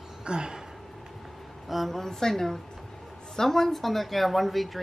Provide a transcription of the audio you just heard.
On the side note, someone's gonna get a 1v3.